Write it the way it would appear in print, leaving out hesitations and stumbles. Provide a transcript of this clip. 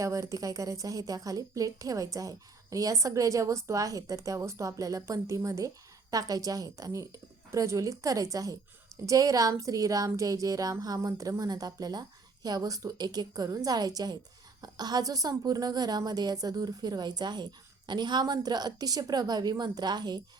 त्यावरती काय करायचं आहे, त्याखाली प्लेट ठेवायचं आहे आणि या सगळ्या ज्या वस्तू आहेत तर त्या वस्तू आपल्याला पंतीमध्ये टाकायच्या आहेत आणि प्रज्वलित करायचं आहे. जय राम श्रीराम जय जय राम हा मंत्र म्हणत आपल्याला ह्या वस्तू एक एक करून जाळायच्या आहेत. हा जो संपूर्ण घरामध्ये याचा धूर फिरवायचा आहे आणि हा मंत्र अतिशय प्रभावी मंत्र आहे.